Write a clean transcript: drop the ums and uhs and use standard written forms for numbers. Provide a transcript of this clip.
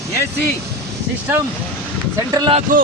AC system, central lock.